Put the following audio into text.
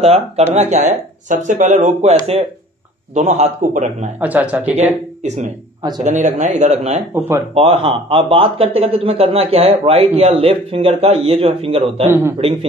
करना क्या है, सबसे पहले रोप को ऐसे दोनों हाथ को ऊपर रखना है। अच्छा, ठीक है, इसमें अच्छा इधर नहीं रखना है, इधर रखना है ऊपर। और हाँ, और बात करते करते तुम्हें करना क्या है, राइट या लेफ्ट फिंगर का ये जो फिंगर होता है, रिंग।